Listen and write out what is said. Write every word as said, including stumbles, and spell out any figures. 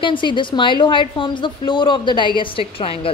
Can see this mylohyoid forms the floor of the digastric triangle.